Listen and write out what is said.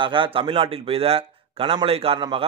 தமிழ்நாட்டில் பெய்த கனமழை காரணமாக.